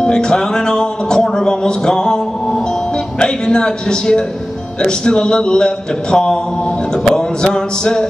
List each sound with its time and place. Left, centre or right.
0.0 s speech: centre
3.2 s speech: centre
4.8 s music: centre